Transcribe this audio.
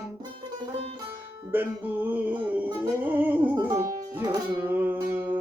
Ben bu yara.